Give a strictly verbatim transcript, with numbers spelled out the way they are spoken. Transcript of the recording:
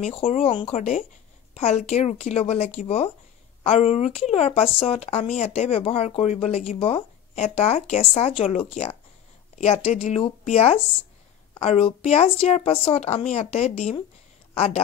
আমি সৰু অংশতে ভালকৈ ৰুকি ল'ব লাগিব আৰু ৰুকি লোৱাৰ পাছত আমি ইয়াতে ব্যৱহাৰ কৰিব লাগিব এটা কেঁচা জলকীয়া। ইয়াতে দিলোঁ পিঁয়াজ আৰু পিঁয়াজ দিয়াৰ পাছত আমি ইয়াতে দিম আদা।